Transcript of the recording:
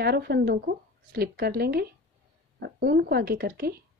चारों फंदों को स्लिप कर लेंगे और ऊन को आगे करके।